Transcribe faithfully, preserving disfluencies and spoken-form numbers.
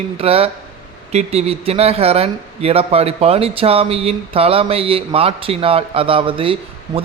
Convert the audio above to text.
TTV Dinakaran Edappadi பழனிசாமியின் தலைமையை மாற்றினால், அதாவது.